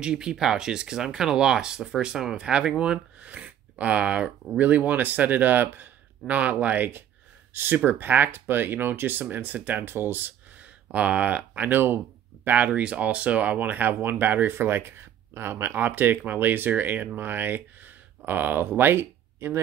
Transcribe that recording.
GP pouch is, because I'm kind of lost the first time I'm having one. Really want to set it up, not like super packed, but you know, just some incidentals. I know batteries also. I want to have one battery for like my optic, my laser, and my light in there.